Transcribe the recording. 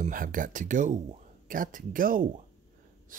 Have got to go. Got to go.